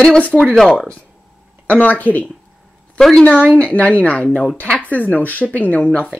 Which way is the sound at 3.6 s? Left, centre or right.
Left.